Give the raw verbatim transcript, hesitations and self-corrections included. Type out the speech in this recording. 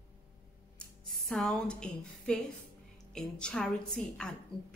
Sound in faith, in charity, and in